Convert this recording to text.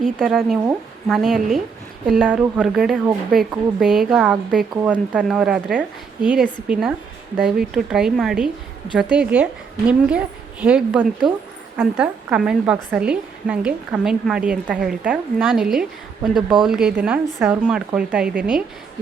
ಈ ಥರ ನೀವು ಮನೆಯಲ್ಲಿ ಎಲ್ಲರೂ ಹೊರಗಡೆ ಹೋಗಬೇಕು, ಬೇಗ ಆಗಬೇಕು ಅಂತನ್ನೋರಾದರೆ ಈ ರೆಸಿಪಿನ ದಯವಿಟ್ಟು ಟ್ರೈ ಮಾಡಿ. ಜೊತೆಗೆ ನಿಮಗೆ ಹೇಗೆ ಬಂತು ಅಂತ ಕಮೆಂಟ್ ಬಾಕ್ಸಲ್ಲಿ ನನಗೆ ಕಮೆಂಟ್ ಮಾಡಿ ಅಂತ ಹೇಳ್ತಾ ನಾನಿಲ್ಲಿ ಒಂದು ಬೌಲ್ಗೆ ಇದನ್ನು ಸರ್ವ್ ಮಾಡ್ಕೊಳ್ತಾ ಇದ್ದೀನಿ.